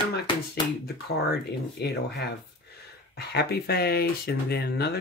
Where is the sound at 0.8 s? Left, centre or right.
Left.